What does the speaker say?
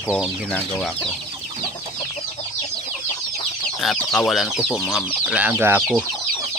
Po ang ginagawa ko. Napakawalan ko po mga alaga ko.